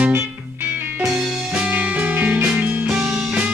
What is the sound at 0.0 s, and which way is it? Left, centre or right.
Music, right.